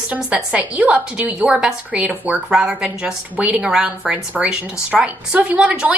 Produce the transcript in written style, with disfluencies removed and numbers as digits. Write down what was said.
Systems that set you up to do your best creative work rather than just waiting around for inspiration to strike. So if you want to join